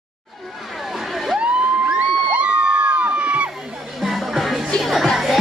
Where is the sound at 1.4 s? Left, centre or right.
Right.